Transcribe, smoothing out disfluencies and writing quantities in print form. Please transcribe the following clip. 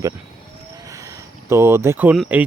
তো দেখুন এই।